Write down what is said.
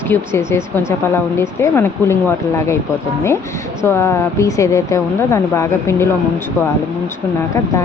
Cubes వేసేసి కొంచెం అలా ఉండిస్తే మనకు కూలింగ్ వాటర్ లాగా అయిపోతుంది. సో ఆ పీస్ ఏదైతే ఉందో దాన్ని బాగా పిండిలో ముంచుకోవాలి. ముంచుకున్నాక.